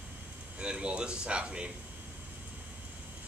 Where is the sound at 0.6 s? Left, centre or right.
Centre.